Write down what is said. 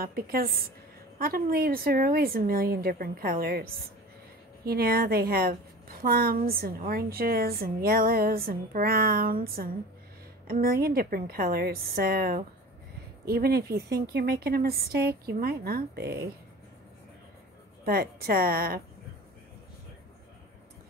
Because autumn leaves are always a million different colors. You know, they have plums and oranges and yellows and browns and a million different colors. So even if you think you're making a mistake, you might not be. But